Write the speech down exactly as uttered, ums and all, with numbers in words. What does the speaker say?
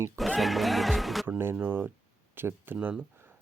మీకు సంబంధించి ఇప్పుడు నేను చెప్తున్నాను.